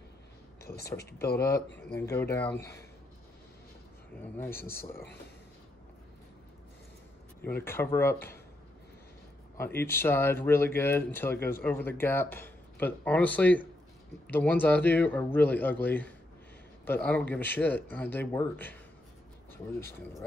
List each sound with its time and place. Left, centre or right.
0.9 s speech: left
2.0 s speech: centre
4.2 s speech: centre
4.9 s speech: left
7.4 s speech: centre
9.6 s speech: centre